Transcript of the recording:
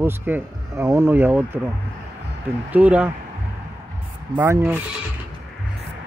Busque a uno y a otro. Pintura, baños.